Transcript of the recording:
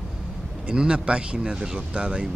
En una página derrotada y